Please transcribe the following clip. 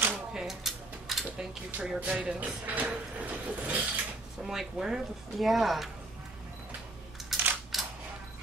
I'm okay. But thank you for your guidance. So I'm like, where the Yeah.